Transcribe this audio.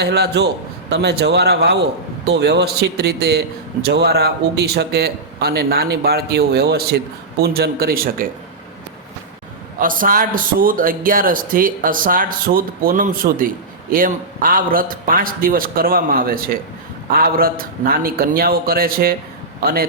પહેલાં જો તમે જવારા વાવો તો વ્યવસ્થિત રીતે જવારા ઉગી શકે અને નાની બાળકીઓ વ્યવસ્થિત પૂજન કરી શકે. અષાઢ સુદ અગિયારસથી અષાઢ સુદ પૂનમ સુધી એમ આ વ્રત 5 દિવસ કરવામાં આવે છે. આ વ્રત નાની કન્યાઓ કરે છે અને.